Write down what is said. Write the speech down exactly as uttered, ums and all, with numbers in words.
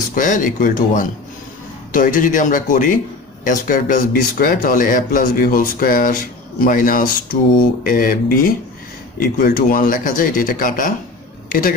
Square equal to one. তো এটা যদি আমরা করি, a square plus b square, তাহলে a plus b whole square minus two a b equal to one লেখা যায়। এটা এটা কাটা, এটাকে।